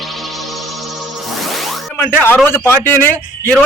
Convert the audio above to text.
ఏమంటే ఆ రోజు పార్టీని ఈ రోజు.